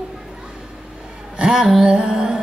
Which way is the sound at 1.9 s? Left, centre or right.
Right.